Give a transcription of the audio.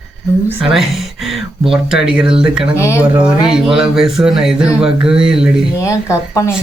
ஆனால் மொட்டை அடிக்கிறதுலேருந்து கணக்கு போடுற வரையும் இவ்வளோ பேசுவேன் நான் எதிர்பார்க்கவே இல்லடி. ஏன் கற்பனை?